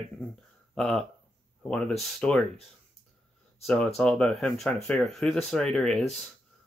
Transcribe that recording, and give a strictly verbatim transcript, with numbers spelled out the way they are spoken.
Uh, one of his stories. So it's all about him trying to figure out who this writer is.